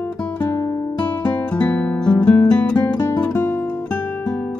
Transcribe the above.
(no speech)